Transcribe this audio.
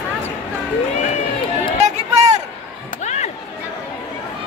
Kiper.